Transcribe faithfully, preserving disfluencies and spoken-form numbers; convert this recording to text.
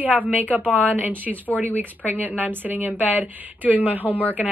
Have makeup on and she's forty weeks pregnant and I'm sitting in bed doing my homework and